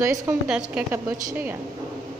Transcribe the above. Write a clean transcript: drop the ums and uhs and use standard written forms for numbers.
Dois convidados que acabou de chegar.